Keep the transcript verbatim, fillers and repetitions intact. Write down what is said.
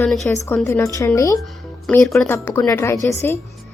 చేసుకొని తినొచ్చండి. మీరు కూడా తప్పకుండా ట్రై చేసి.